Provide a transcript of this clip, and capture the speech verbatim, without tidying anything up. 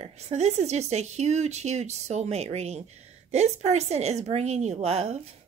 So this is just a huge, huge soulmate reading. This person is bringing you love.